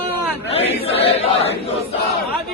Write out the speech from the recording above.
नहीं चलेगा हिंदुस्तान।